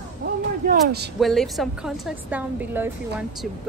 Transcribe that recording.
Oh my gosh. We'll leave some contacts down below if you want to book.